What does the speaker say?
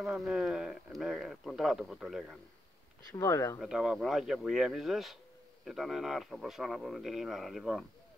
Με κουντράτο που το λέγανε. Συμβόλαιο. Με τα βαπνάκια που γέμιζες, ήταν ένα άρθρο ποσό να πούμε την ημέρα. Λοιπόν.